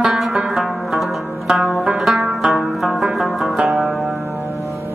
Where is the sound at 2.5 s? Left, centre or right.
Centre.